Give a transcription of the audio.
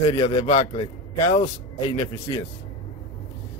Miseria, debacle, caos e ineficiencia.